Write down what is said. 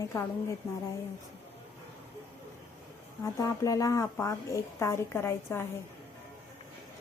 काढून घेणार आहे असं. आता आपल्याला हा पाक एक तारी करायचा आहे.